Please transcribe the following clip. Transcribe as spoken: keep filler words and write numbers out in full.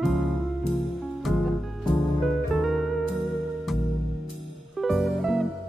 (no speech)